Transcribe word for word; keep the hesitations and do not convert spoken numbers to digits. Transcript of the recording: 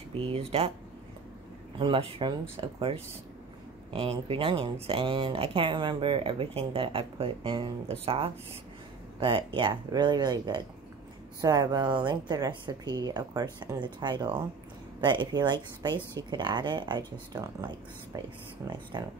To be used up. And mushrooms, of course, and green onions. And I can't remember everything that I put in the sauce, but yeah, really, really good. So I will link the recipe, of course, in the title. But if you like spice, you could add it. I just don't like spice. My stomach.